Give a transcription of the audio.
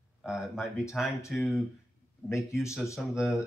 It might be time to make use of some of the